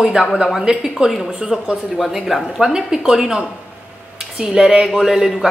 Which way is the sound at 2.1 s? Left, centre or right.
Centre.